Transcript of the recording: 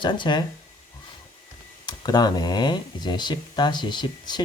않지? 그 다음에 이제 10-17.